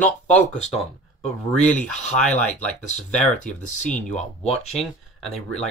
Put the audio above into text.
Not focused on, but really highlight like the severity of the scene you are watching, and they